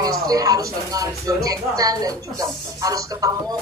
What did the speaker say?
Chemistry harus dengan Joe Jackson dan juga harus ketemu.